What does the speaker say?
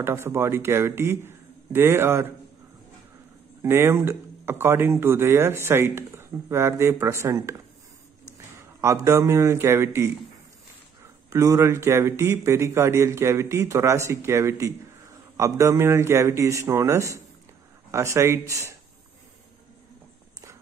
Of the body cavity. They are named according to their site where they present. Abdominal cavity, pleural cavity, pericardial cavity, thoracic cavity. Abdominal cavity is known as ascites.